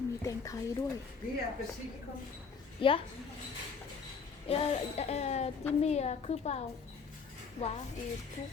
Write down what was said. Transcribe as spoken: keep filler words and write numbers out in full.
มีแตงไทยด้วย Det er basilikum. Ja. Ja, øh, det med køber var i to.